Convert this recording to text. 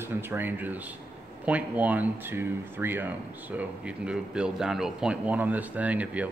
Resistance range is 0.1 to 3 ohms. So you can go build down to a 0.1 on this thing if you have